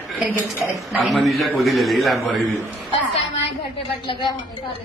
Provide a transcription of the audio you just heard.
फिर गिफ्ट करे। अब मनीषा खुद ही ले लेगी Lamborghini. First time आए घर पे, बट लग रहा है हमेशा।